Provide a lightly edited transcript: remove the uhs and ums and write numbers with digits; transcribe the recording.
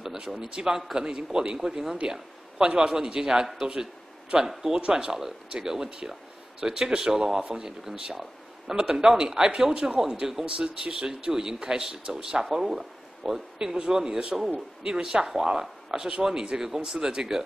本的时候，你基本上可能已经过了盈亏平衡点了。换句话说，你接下来都是赚多赚少的这个问题了。所以这个时候的话，风险就更小了。那么等到你 IPO 之后，你这个公司其实就已经开始走下坡路了。我并不是说你的收入利润下滑了，而是说你这个公司的这个。